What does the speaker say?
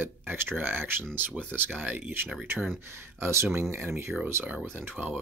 Extra actions with this guy each and every turn, assuming enemy heroes are within 12.